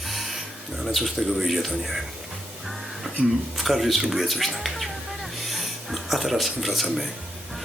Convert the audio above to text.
No, ale co z tego wyjdzie, to nie wiem. W każdym spróbuję coś nagrać. No, a teraz wracamy.